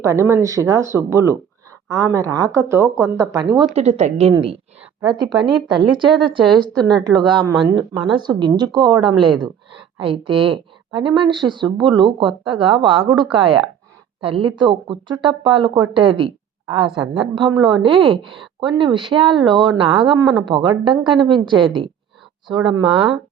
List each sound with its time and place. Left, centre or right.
0.0 s speech: centre
3.8 s speech: right